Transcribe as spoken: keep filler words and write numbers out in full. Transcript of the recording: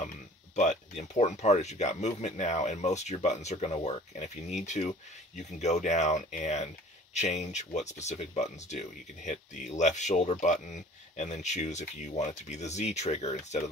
Um, but the important part is you've got movement now, and most of your buttons are gonna work. And if you need to, you can go down and change what specific buttons do. You can hit the left shoulder button and then choose if you want it to be the Z trigger instead of